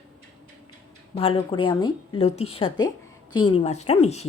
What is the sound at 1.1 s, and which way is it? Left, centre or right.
A woman's voice, centre.